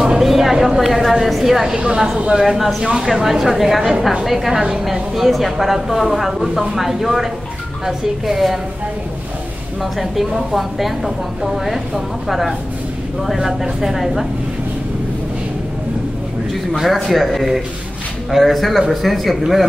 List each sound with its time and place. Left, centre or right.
0.2 s a sound: centre
1.1 s a woman's voice: centre
1.7 s speech: right
2.3 s a woman's voice: centre
9.9 s a woman's voice: centre
16.7 s a woman's voice: centre